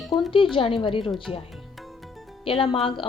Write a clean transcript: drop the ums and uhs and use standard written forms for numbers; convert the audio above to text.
29 जानेवारी रोजी आहे. याला माघ.